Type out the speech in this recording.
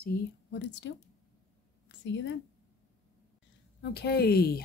See what it's doing. See you then. Okay.